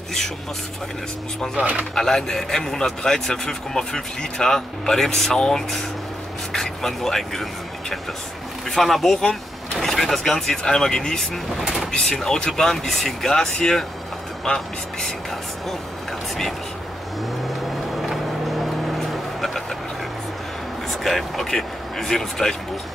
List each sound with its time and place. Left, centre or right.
1.6 s speech: right
2.0 s a man's voice: centre
8.6 s speech: centre
9.3 s vehicle: centre
10.7 s a man's voice: centre
11.6 s speech: centre
12.2 s a man's voice: centre
17.6 s vehicle: centre
20.9 s speech: centre